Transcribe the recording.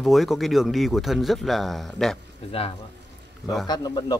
Vối có cái đường đi của thân rất là đẹp. Già quá. Vâng. Cắt nó bận độc.